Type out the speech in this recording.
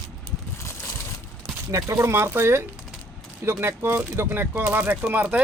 నెక్కలు కూడా మారుతాయి. ఇది ఒక నెక్, ఇది ఒక నెక్, అలా నెక్కలు మారుతాయి.